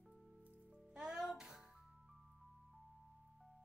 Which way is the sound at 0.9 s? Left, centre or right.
Centre.